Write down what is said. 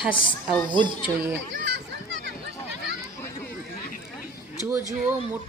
ખાસ આવવું જ જોઈએ. જુઓ જુઓ.